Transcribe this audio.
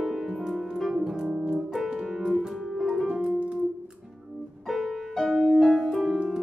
(no speech)